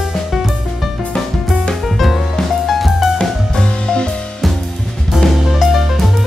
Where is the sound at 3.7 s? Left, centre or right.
Left.